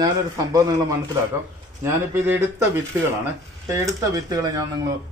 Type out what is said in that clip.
ഞാനൊരു സംഭവം നിങ്ങൾ മനസ്സിലാക്കാം. ഞാനിപ്പോൾ ഇത് എടുത്ത വിത്തുകളാണ്. ഇപ്പൊ എടുത്ത വിത്തുകളെ ഞാൻ നിങ്ങൾ